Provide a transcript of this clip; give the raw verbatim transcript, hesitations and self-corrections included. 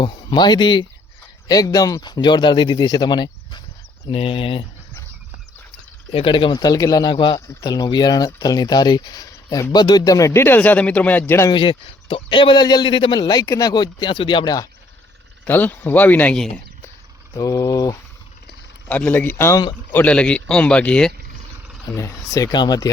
માહિતી એકદમ જોરદાર દઈ દીધી છે તમને. અને એકડ એકમાં તલ કેટલા નાખવા, તલનું બિયારણ, તલની તારીખ, એ બધું જ તમને ડિટેલ સાથે મિત્રો મેં આજ જણાવ્યું છે. તો એ બદલ જલ્દીથી તમે લાઈક કરી નાખો. ત્યાં સુધી આપણે આ તલ વાવી નાખીએ. તો આટલે લગી આમ, એટલે લગી આમ બાકી છે અને સે કામ અત્યારે.